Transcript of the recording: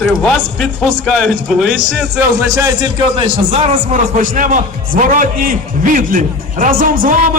Вас підпускають ближче. Це означає тільки одне, що зараз ми розпочнемо зворотній відлік. Разом з вами.